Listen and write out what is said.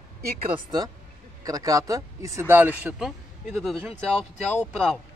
И кръста, краката и седалището и да държим цялото тяло право.